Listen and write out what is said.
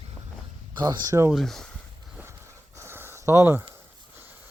Karşıya vurayım. Dağlı.